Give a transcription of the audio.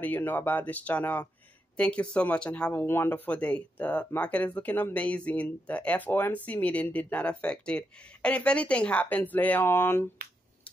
You know about this channel. Thank you so much and have a wonderful day. The market is looking amazing. The FOMC meeting did not affect it. And if anything happens later on,